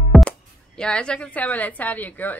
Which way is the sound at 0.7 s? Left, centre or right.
Centre.